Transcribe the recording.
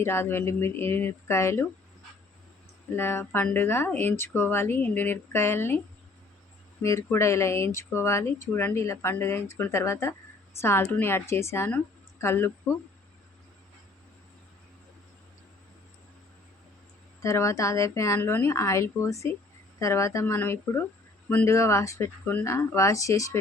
రాదు ఎండుమిరపకాయలు. ఇలా పండుగ వేయించుకోవాలి ఎండుమిరపకాయల్ని. మీరు కూడా ఇలా వేయించుకోవాలి. చూడండి, ఇలా పండుగ వేయించుకున్న తర్వాత సాల్ట్ని యాడ్ చేశాను, కల్లుప్పు. తర్వాత అదే ప్యాన్లోని ఆయిల్ పోసి తర్వాత మనం ఇప్పుడు ముందుగా వాష్ చేసి.